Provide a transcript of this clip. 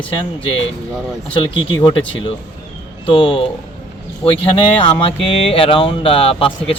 যে আসলে কি কি ঘটেছিল। তো ওইখানে আমাকে অ্যারাউন্ড 5 থেকে